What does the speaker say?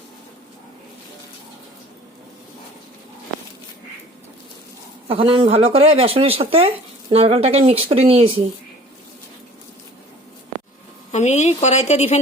এখন আমি ভালো করে বেসনের সাথে নারকেলটাকে মিক্স করে নিয়েছি। আমি কড়াইতে রিফাইন।